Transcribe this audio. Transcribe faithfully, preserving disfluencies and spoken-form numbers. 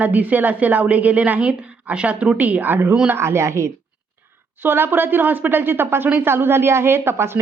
दिसेल असे लावले गेले नाहीत, अशा त्रुटी आढळून आल्या आहेत. सोलापुरातील हॉस्पिटलची तपासणी चालू झाली आहे. तपासणी.